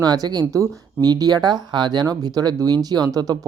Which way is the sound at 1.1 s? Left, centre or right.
Right.